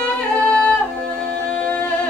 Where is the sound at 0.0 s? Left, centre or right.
Centre.